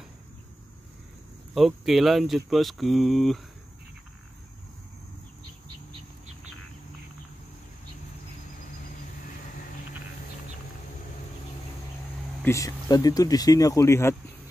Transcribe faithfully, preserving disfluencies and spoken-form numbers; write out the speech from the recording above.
Oke, lanjut bosku. Di, tadi tuh di sini aku lihat.